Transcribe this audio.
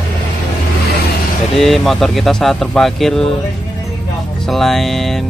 Jadi motor kita saat terparkir selain